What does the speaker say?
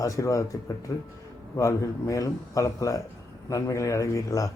ஆசீர்வாதத்தை பெற்று வாழ்வில் மேலும் பல பல நன்மைகளை அடைவீர்களாக.